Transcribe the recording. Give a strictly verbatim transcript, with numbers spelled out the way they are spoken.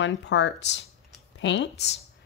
One part paint.